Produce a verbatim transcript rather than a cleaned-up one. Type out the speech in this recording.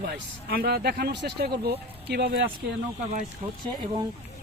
বাইচ। আমরা দেখানোর চেষ্টা করব কিভাবে আজকে নৌকা বাইচ হচ্ছে এবং।